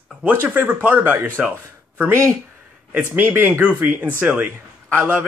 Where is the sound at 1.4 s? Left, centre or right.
Centre.